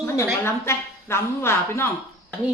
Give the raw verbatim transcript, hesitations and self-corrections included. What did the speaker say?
มันอย่างมาล้ำแต่ล้ำว่าพี่น้อง